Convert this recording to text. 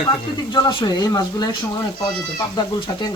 প্রাকৃতিক জলাশয়ে এই মাছগুলো একসময় অনেক পাওয়া যেত, পাবদা, গুলশা, ট্যাংরা।